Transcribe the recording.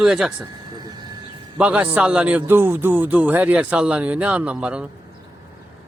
Duyacaksın. Bagaj sallanıyor. Du du du her yer sallanıyor. Ne anlam var onun?